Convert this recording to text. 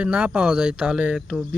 না পাওয়া যায় তাহলে একটু।